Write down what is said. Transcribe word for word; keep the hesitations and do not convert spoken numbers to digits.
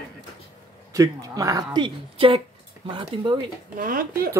Cek mati, cek mati Mbak Wi. Mati.